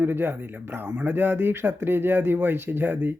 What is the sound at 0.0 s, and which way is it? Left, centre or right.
Speech, right.